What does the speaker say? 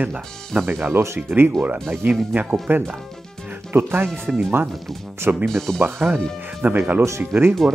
Να μεγαλώσει γρήγορα, να γίνει μια κοπέλα. Το τάγισεν η μάνα του ψωμί με τον μπαχάρι, να μεγαλώσει γρήγορα.